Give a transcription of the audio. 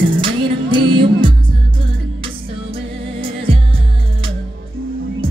Sanay nang di umasa, but I guess so is, yeah.